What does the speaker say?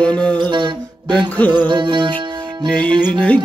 Bana ben kalır neyine.